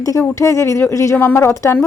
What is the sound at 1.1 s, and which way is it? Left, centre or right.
Speech, left.